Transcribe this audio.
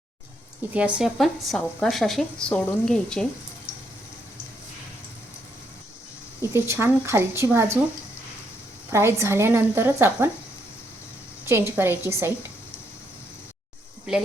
इथे असे आपण सावकाश असे सोडून घ्यायचे. इथे छान खालची बाजू फ्राय झाल्यानंतरच आपण चेंज करायची साईड. आपल्याला.